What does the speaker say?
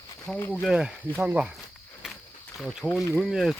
한국의 위상과 좋은 의미의.